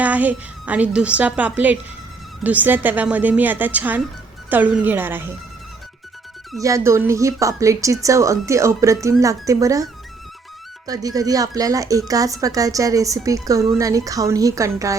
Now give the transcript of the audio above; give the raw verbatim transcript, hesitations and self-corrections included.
आहे आणि दुसरा पापलेट दुसऱ्या तव्यामध्ये मी आता छान तळून घेणार आहे. या दोन्हीही पापलेटची चव अगदी अप्रतिम लागते बरं. कधी कधी आपल्याला एकाच प्रकारच्या रेसिपी करून आणि खाऊनही कंटाळा.